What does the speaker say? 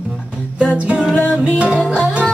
That you love me and I.